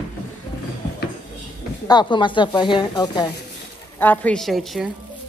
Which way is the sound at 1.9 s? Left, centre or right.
Centre.